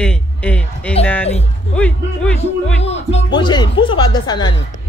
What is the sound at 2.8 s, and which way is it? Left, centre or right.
Music, left.